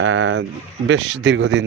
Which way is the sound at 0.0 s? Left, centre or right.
Right.